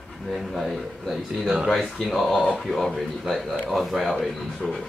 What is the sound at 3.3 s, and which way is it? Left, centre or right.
Speech, centre.